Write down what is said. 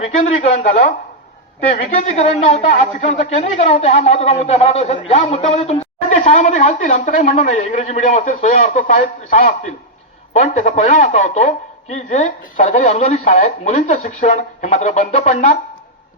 विकेंद्रीकरण झालं, ते विकेंद्रीकरण न होता आज शिक्षणाचं केंद्रीकरण होतं. हा महत्वाचा मुद्दा आहे. मला वाटतं या मुद्द्यामध्ये तुमच्या ते शाळेमध्ये घालतील, आमचं काही म्हणणं नाही. इंग्रजी मीडियम असेल, स्वयं अर्थसहाय्यित शाळा असतील, पण त्याचा परिणाम असा होतो की जे सरकारी अनुदानित शाळा आहेत, मुलींचं शिक्षण हे मात्र बंद पडणार.